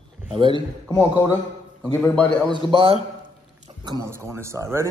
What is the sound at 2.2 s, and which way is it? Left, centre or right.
Speech, centre.